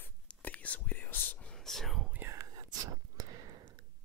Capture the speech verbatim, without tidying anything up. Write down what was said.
These videos. So yeah, it's.